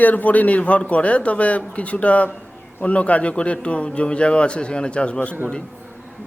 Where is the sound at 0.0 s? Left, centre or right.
Left.